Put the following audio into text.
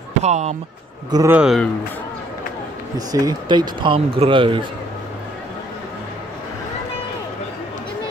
Palm Grove. You see, Date Palm Grove.